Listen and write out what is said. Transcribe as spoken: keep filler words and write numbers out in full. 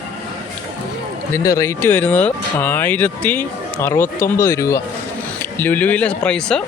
ഇതിന്റെ റേറ്റ് വരുന്നത് ആയിരത്തി അറുപത്തൊമ്പത് രൂപ. ലുലുവിലെ പ്രൈസ്.